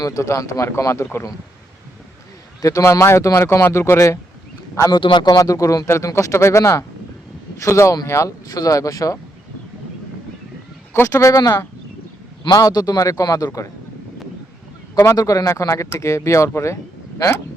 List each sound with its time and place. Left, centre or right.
0.0 s a man's voice: left
0.6 s speech: left
2.6 s speech: left
2.8 s speech: left
4.8 s a man's voice: left
6.1 s speech: left
8.4 s speech: left
11.1 s a man's voice: left
12.5 s a man's voice: left
14.9 s a man's voice: left
15.2 s speech: left